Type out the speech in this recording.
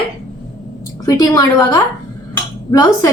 Fitting ಮಾಡುವಾಗ blouse.